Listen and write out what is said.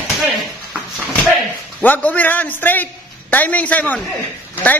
Wag overhand, straight. Timing, Simon. Timing.